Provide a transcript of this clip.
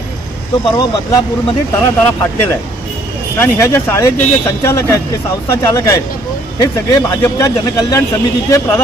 तो परवा बदलापूरमध्ये टराटरा फाटलेला आहे. कारण ह्या ज्या शाळेचे जे संचालक आहेत, ते संस्था चालक आहेत, हे सगळे भाजपच्या जनकल्याण समितीचे.